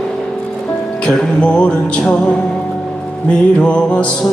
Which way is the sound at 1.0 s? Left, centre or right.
Centre.